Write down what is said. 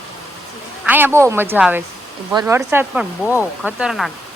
અહીંયા બહુ મજા આવે છે. વરસાદ પણ બહુ ખતરનાક.